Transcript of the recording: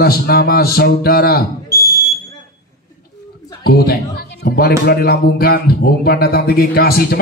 Atas nama saudara Kuteng. Kembali pula dilambungkan, umpan datang tinggi, kasih.